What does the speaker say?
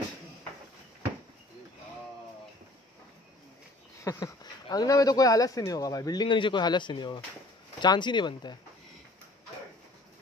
अंगना में तो कोई हालत से नहीं होगा भाई, बिल्डिंग के नीचे कोई हालत से नहीं होगा, चांस ही नहीं बनता है।